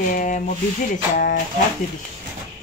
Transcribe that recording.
མོ་བི་ཛི་རེད་ཤག་ཇ་བཟོས་ཏེ།